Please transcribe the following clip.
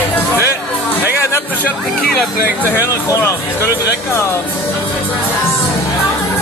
Du, jeg har nettopp kjøpt Tequila til deg til 100 kroner. Skal du drikke?